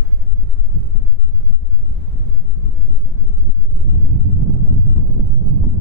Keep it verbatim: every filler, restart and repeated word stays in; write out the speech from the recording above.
(no speech)